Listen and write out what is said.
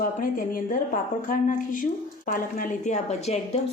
આપણે તેની અંદર પાપડ ખાંડ નાખીશું. પાલકના લીધે આ ભજીયા એકદમ